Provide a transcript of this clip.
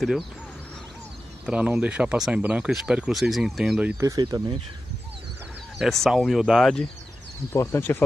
Entendeu? Para não deixar passar em branco. Eu espero que vocês entendam aí perfeitamente essa humildade. O importante é fazer.